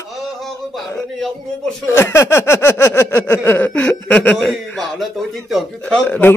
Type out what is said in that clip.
Họ cứ bảo là đi ông nuôi bò sữa. Tôi bảo là tôi tin tưởng chú Thơm. Đúng.